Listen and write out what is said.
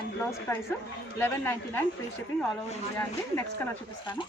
Blouse price 1199, free shipping all over India అండి. Next colour చూపిస్తాను.